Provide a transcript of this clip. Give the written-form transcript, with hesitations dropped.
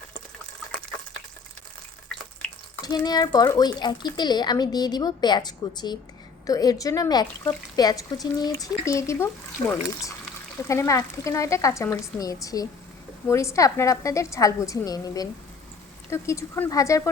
উঠিয়ে নেওয়ার পর ওই একই তেলে আমি দিয়ে দিব পেঁয়াজ কুচি। তো এর জন্য আমি 1 কাপ পেঁয়াজ কুচি নিয়েছি। দিয়ে দিব মরিচ। এখানে আমি 8 থেকে 9টা কাঁচামরিচ নিয়েছি। মরিচটা আপনারা আপনাদের ঝাল বুঝে নিয়ে নেবেন। তো কিছুক্ষণ ভাজার পর।